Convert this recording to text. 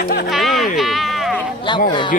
ค่ะ มอง